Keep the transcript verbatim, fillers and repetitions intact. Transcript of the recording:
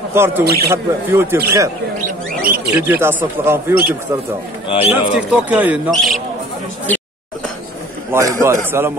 Partout وين تحب، في يوتيوب خير. فيديو تاع السوق تلقاهم في يوتيوب اخترتها. في تيك توك كاين. الله يبارك، سلام.